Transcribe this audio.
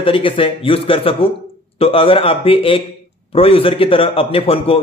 तरीके से यूज कर सकूं। तो अगर आप भी एक प्रो यूजर की तरह अपने फोन को